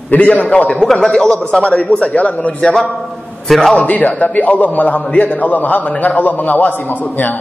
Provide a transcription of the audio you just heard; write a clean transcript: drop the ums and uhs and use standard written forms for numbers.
Jadi jangan khawatir. Bukan berarti Allah bersama Nabi Musa jalan menuju siapa? Fir'aun, tidak. Tapi Allah maha melihat dan Allah maha mendengar, Allah mengawasi maksudnya.